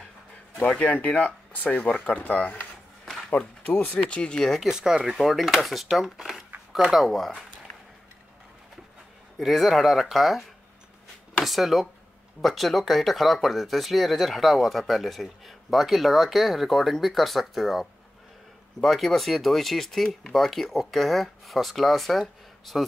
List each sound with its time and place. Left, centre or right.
0.6 s speech: left
4.6 s speech: centre
5.1 s speech: centre
9.4 s speech: centre
11.4 s speech: centre